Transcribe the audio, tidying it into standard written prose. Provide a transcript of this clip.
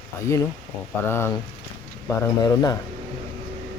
Ayun oh, parang mayroon na.